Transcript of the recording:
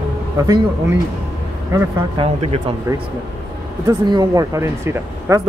I think only, matter of fact, I don't think it's on basement. It doesn't even work. I didn't see that. That's the